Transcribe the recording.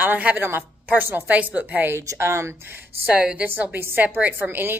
I have it on my personal Facebook page. So this will be separate from any